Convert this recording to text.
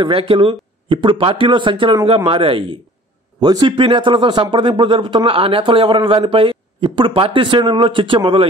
వ్యాఖ్యలు ఇప్పుడు పార్టీలో సంచలనంగా మారాయి. వైసీపీ నేతలతో సంప్రదింపులు జరుపుతున్న ఆ నేతలు ఎవరన్న దానిపై ఇప్పుడు పార్టీ శ్రేణుల్లో చర్చ మొదలైంది.